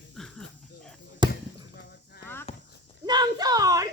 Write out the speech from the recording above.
1-0.